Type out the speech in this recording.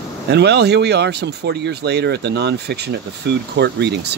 And well, here we are some 40 years later at the Nonfiction at the Food Court Reading Series.